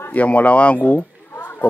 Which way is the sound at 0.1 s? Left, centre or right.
Left.